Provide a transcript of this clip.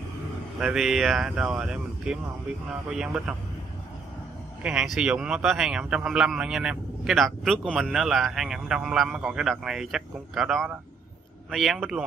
Tại vì đâu rồi để mình kiếm, không biết nó có dán bích không. Cái hạn sử dụng nó tới 2025 rồi nha anh em. Cái đợt trước của mình nó là 2025, còn cái đợt này chắc cũng cỡ đó đó. Nó dán bích luôn.